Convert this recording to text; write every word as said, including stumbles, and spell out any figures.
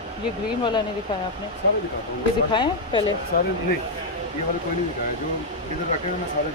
ये ग्रीन वाला नहीं दिखाया आपने? सारे दिखाता हूँ। ये दिखाएं पहले। सारे नहीं, ये वाले कोई नहीं दिखाया, जो इधर रखे हैं मैं सारे।